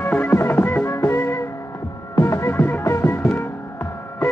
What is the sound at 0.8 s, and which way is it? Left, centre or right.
Music, left.